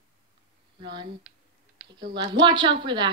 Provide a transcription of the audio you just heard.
Run. Take a left. Watch out for that.